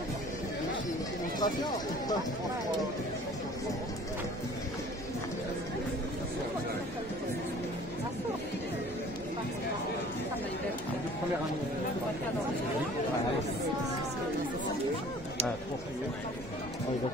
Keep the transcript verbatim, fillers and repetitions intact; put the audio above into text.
Première année.